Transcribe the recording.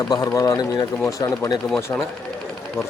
ഹാർബറാണ്. മീനൊക്കെ മോശമാണ്, പണിയൊക്കെ മോശമാണ്.